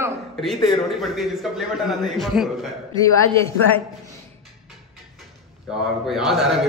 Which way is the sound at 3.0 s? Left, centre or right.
Centre.